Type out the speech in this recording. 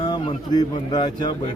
मंत्रिमंडळाच्या.